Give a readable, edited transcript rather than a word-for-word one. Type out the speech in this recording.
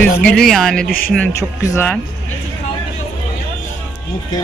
Büzgülü yani, düşünün, çok güzel.